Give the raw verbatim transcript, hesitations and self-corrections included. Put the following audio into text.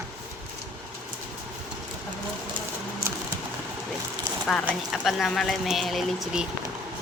പറഞ്ഞ്. അപ്പം നമ്മൾ മേളിൽ ഇച്ചിരി.